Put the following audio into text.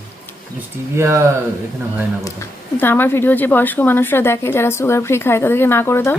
কিন্তু স্টিভিয়া এখানে হয় না কোথাও। তা আমার ভিডিও যে বয়স্ক মানুষরা দেখে, যারা সুগার ফ্রি খায়, তাদেরকে না করে দাও।